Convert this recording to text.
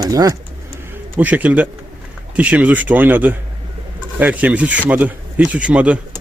Ha. Bu şekilde dişimiz uçtu, oynadı. Erkeğimiz hiç uçmadı. Hiç uçmadı.